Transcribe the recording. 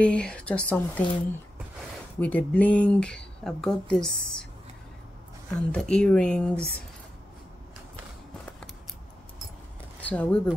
Just something with a bling. I've got this and the earrings, so I will be.